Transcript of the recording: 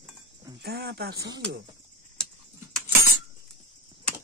कहाँ पाक्छ हौ यो?